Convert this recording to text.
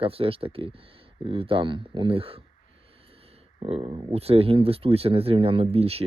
Все ж таки, там у них у це інвестується незрівнянно більші.